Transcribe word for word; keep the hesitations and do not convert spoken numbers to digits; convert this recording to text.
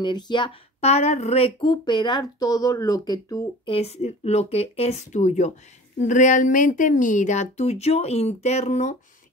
Energía para recuperar todo lo que tú es, lo que es tuyo. Realmente mira, tu yo interno.